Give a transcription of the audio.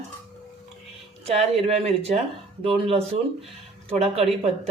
4 हिरव्या मिरच्या, 2 लसूण, थोडा कढीपत्ता.